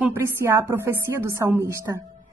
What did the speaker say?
Cumprir-se-á a profecia do salmista.